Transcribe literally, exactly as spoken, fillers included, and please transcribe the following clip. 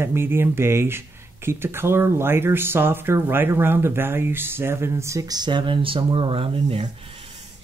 That medium beige. Keep the color lighter, softer, right around the value seven, six, seven, somewhere around in there.